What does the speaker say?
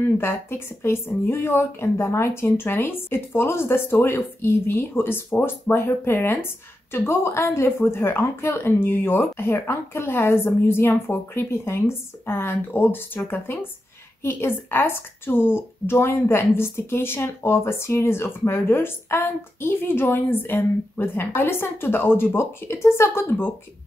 That takes place in New York in the 1920s. It follows the story of Evie, who is forced by her parents to go and live with her uncle in New York. Her uncle has a museum for creepy things and old historical things. He is asked to join the investigation of a series of murders, and Evie joins in with him. I listened to the audiobook. It is a good book.